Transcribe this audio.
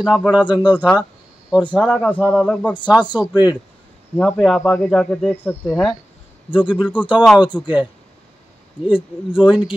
इतना बड़ा जंगल था और सारा का सारा लगभग 700 पेड़ यहाँ पे आप आगे जाके देख सकते हैं जो कि बिल्कुल तबाह हो चुके हैं। जो इनकी।